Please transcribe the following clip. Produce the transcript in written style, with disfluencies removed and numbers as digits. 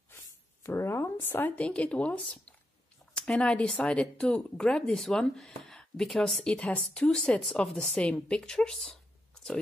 France, I think it was. And I decided to grab this one because it has two sets of the same pictures. So